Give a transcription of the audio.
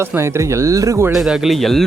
ಸ್ನೇಹಿತರೆ, ಎಲ್ರಿಗೂ ಒಳ್ಳೇದಾಗಲಿ.